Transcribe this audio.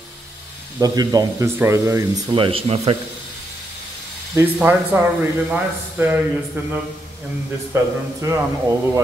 that you don't destroy the insulation effect. These tiles are really nice. They are used in this bedroom too, and all the way.